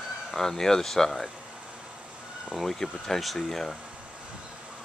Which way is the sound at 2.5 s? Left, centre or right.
Centre.